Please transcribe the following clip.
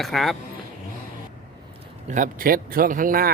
ครับ นะครับ เช็ดช่วงข้างหน้า